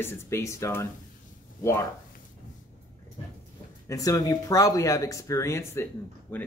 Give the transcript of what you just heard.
It's based on water. And some of you probably have experience that when